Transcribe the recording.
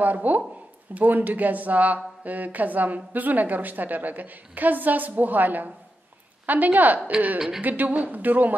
ተረባርቦ ቦንድ ገዛ። ከዛም ብዙ ነገሮች ተደረገ። ከዛስ በኋላ አንደኛ ግድቡ ድሮ